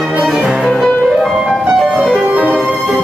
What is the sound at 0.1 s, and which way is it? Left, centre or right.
Music, right.